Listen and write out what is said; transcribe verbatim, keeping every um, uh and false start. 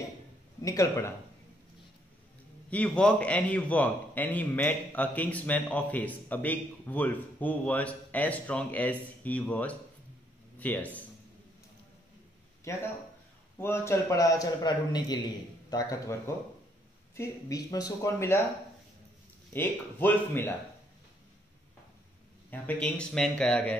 निकल पड़ा। He walked and he walked and he met a kinsman of his, a big wolf who was as strong as he was fierce. क्या था? वह चल पड़ा चल पड़ा ढूंढने के लिए ताकतवर को। फिर बीच में उसको कौन मिला? एक वुल्फ मिला। यहाँ पे किंग्समैन कहा गया।